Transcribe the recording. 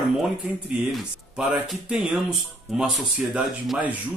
Harmônica entre eles, para que tenhamos uma sociedade mais justa.